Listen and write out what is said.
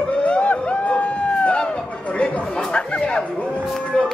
Vamos a Puerto Rico con la María.